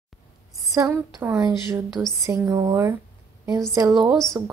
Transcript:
Santo anjo do Senhor, meu zeloso.